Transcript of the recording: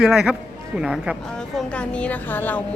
คืออะไรครับคุณน้ำครับ โครงการนี้นะคะเรา